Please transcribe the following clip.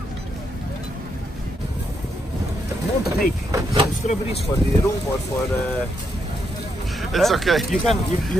You want to take some strawberries for the room or for It's okay. You can. You